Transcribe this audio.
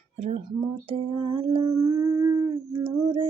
রহমতে আলম নূরে।